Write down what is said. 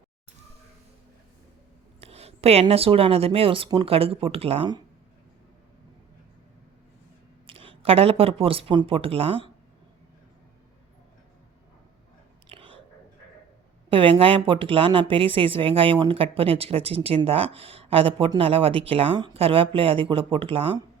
இப்போ எண்ணெய் சூடானதுமே ஒரு ஸ்பூன் கடுகு போட்டுக்கலாம். கடலைப்பருப்பு ஒரு ஸ்பூன் போட்டுக்கலாம். இப்போ வெங்காயம் போட்டுக்கலாம். நான் பெரிய சைஸ் வெங்காயம் ஒன்று கட் பண்ணி வச்சுக்கிறேன் சின்ன சின்னதாக. அதை போட்டு நல்லா வதக்கலாம். கருவேப்பிலை அதை கூட போட்டுக்கலாம்.